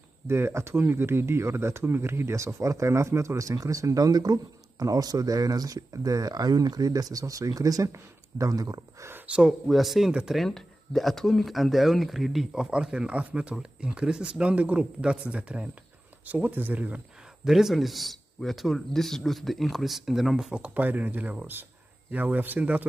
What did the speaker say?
The atomic radii or the atomic radius of alkaline earth metal is increasing down the group, and also the ionic radius is also increasing down the group. So we are seeing the trend, the atomic and the ionic radii of alkaline earth metal increases down the group. That's the trend. So what is the reason? The reason is, we are told this is due to the increase in the number of occupied energy levels. Yeah, we have seen that.